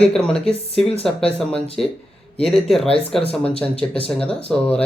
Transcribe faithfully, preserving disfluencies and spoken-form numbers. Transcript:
ఇక్కడ మనకి civil supply సంబంధించి ఏదైతే రైస్ కార్డు సంబంధించి అని చెప్పేసాం కదా, సో.